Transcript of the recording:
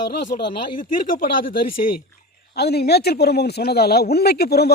அவர் என்ன சொல்கிறாருன்னா, இது தீர்க்கப்படாத தரிசு, அது நீங்கள் மேய்ச்சல் புறம்போக்குன்னு சொன்னதால் உண்மைக்கு புறம்பாக.